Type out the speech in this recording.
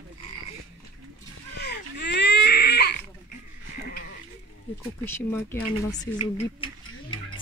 Hier gucke ich immer gern, was hier so gibt.